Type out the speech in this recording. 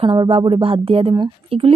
এখন আবার বাবুরে ভাত দিয়া দিমু। এগুলি।